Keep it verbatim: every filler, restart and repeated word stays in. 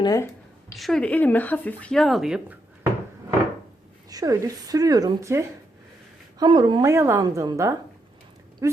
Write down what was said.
Şöyle elimi hafif yağlayıp şöyle sürüyorum ki hamurum mayalandığında.